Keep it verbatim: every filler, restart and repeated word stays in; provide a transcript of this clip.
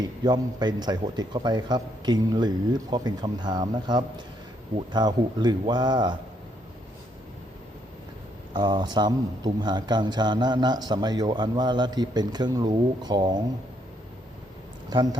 ย่อมเป็นใส่โหติเข้าไปครับ กิงหรือเพราะเป็นคำถามนะครับ อุทาหุหรือว่า ซ้ำตุมหากังชานะนะสมโยอันว่าละที่เป็นเครื่องรู้ของ ท่าน